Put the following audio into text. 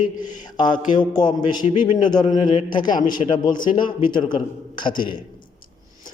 কেউ কম বেশি বিভিন্ন ধরনের রেট থাকে, আমি সেটা বলছি না বিতর্কের খাতিরে।